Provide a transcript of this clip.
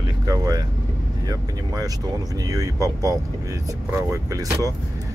Легковая. Я понимаю, что он в нее и попал. Видите, правое колесо.